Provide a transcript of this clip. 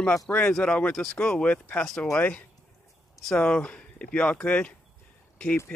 My friends that I went to school with passed away. So if y'all could keep